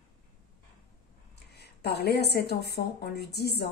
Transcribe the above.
Parlez à cet enfant en lui disant.